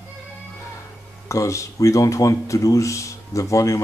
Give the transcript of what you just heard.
because we don't want to lose the volume.